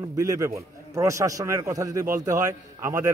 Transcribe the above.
Unbelievable. প্রশাসনের কথা যদি বলতে হয়, আমাদের।